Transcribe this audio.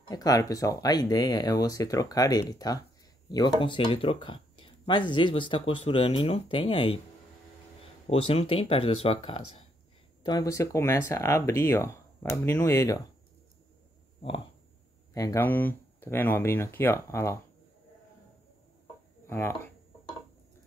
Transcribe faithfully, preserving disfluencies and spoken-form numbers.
É claro, pessoal, a ideia é você trocar ele, tá? E eu aconselho trocar. Mas às vezes você tá costurando e não tem aí. Ou você não tem perto da sua casa. Então aí você começa a abrir, ó. Vai abrindo ele, ó. Ó. Pega um, tá vendo? Abrindo aqui, ó. Ó lá, ó. Ó lá, ó.